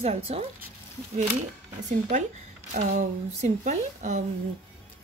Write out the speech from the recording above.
Also very simple.